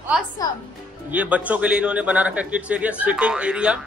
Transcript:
Awesome. ये बच्चों के लिए इन्होंने बना रखा है kids area, sitting area.